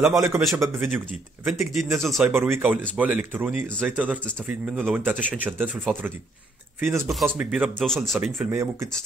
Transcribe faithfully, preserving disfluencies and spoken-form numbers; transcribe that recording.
السلام عليكم يا شباب، بفيديو جديد، event جديد نزل Cyber Week أو الأسبوع الإلكتروني. إزاي تقدر تستفيد منه لو انت هتشحن شداد في الفترة دي؟ في نسبه خصم كبيرة بتوصل ل سبعين في المية ممكن.